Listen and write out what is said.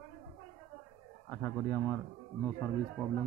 আশা করি আমার no service problem.